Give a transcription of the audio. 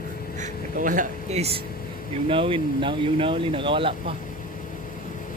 Nakawala guys. Yung nahuli nakawala pa.